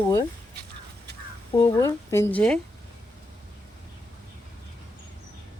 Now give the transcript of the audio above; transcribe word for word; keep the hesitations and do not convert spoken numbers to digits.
பூவு பூவு பிஞ்சு.